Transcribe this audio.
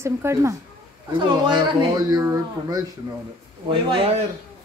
SIM card ma. It will have all your information on it. Wire.